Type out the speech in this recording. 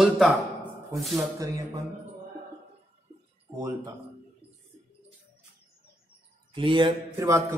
कोलतार। कौन सी बात करेंगे अपन? कोलतार। क्लियर। फिर बात।